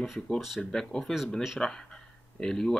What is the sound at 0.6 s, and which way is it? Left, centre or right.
Speech, centre.